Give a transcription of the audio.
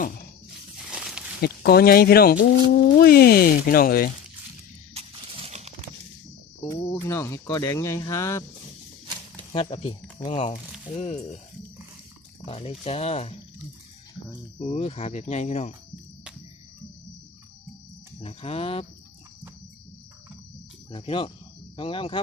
เห็ดกอใหญ่พี่น้อง อุ้ย พี่น้องเอ้ย โอ้ พี่น้อง เห็ดกอแดงใหญ่ครับ งัดเอาพี่ ยังเงา เออ ปาดเลยจ้า อุ้ย ขาแบบใหญ่พี่น้อง นะครับ นะพี่น้อง งามๆ ครับ